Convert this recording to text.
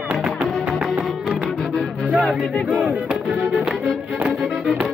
Chaki tinkuy.